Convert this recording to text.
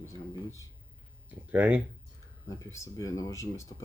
Zrobić. Okej. Najpierw sobie nałożymy 100.